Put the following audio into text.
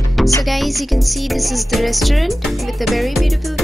So guys, you can see this is the restaurant with a very beautiful